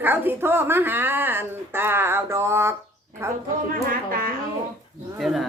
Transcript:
เขาสิโทรมาหาอันตาเอาดอก เขาโทรมาหาตาเอา เจ้าน่ะ